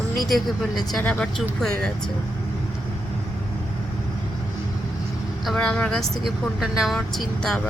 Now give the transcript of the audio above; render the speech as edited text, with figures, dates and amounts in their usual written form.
অমনি দেখে ফেলেছে আর আবার চুপ হয়ে গেছে। আবার আমার কাছ থেকে ফোনটা নেওয়ার চিন্তা আবার।